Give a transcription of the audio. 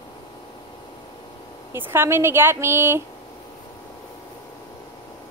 He's coming to get me.